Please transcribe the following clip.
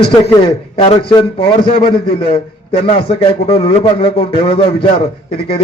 टक्के आरक्षण पवार साहेबांनी दिलं. त्यांना असं काय कुठं लुलपांगलं करून ठेवण्याचा विचार त्यांनी कधी.